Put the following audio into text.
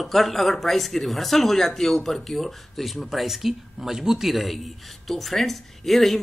कल अगर प्राइस की रिवर्सल हो जाती है ऊपर की ओर तो इसमें प्राइस की मजबूती रहेगी। तो फ्रेंड्स, ये रही।